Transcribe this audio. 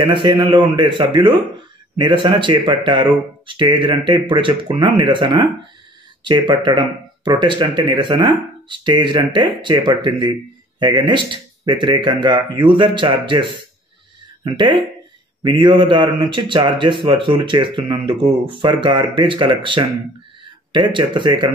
జనసేనలో ఉండే సభ్యులు నిరసన చేపట్టారు. స్టేజ్డ్ అంటే ఇప్పుడే చెప్పుకున్నాం, నిరసన చేపట్టడం. ప్రొటెస్ట్ అంటే నిరసన, స్టేజ్డ్ అంటే చేపట్టింది. అగెనిస్ట్ వ్యతిరేకంగా. యూజర్ ఛార్జెస్ అంటే వినియోగదారు నుంచి ఛార్జెస్ వసూలు చేస్తున్నందుకు. For garbage collection అంటే చెత్త సేకరణ.